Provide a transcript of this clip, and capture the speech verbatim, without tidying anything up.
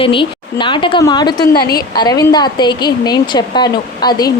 నాటకం ఆడుతుందని అరవింద అత్తయ్యకి నేను చెప్పాను. అది.